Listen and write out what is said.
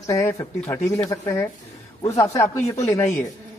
हैं, 50-30 भी ले सकते हैं। उस हिसाब से आपको ये तो लेना ही है।